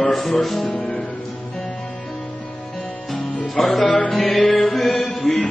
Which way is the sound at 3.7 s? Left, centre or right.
Centre.